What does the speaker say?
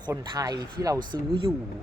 คนไทยที่เราซื้ออยู่